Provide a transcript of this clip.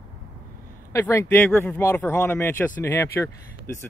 Hi Frank, Dan Griffin from Autofir Honda, Manchester, New Hampshire. This is a